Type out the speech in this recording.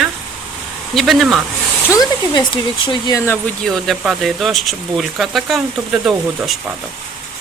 Ніби нема. Чули такий вислів, якщо є на воді, де падає дощ, булька така, то буде довго дощ падав.